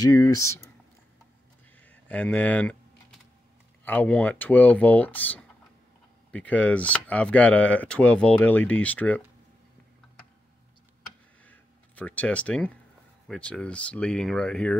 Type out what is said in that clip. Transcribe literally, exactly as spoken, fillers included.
Juice. And then I want twelve volts because I've got a twelve volt L E D strip for testing, which is leading right here.